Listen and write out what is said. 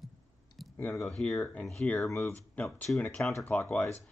I'm going to go here and here, move, no, 2 in a counterclockwise.